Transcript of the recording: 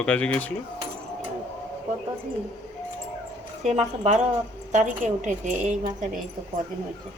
কাজে গেছিল? কতদিন? সে মাসে 12 তারিখে উঠেছে, এই মাসের এই তো কদিন হয়েছে।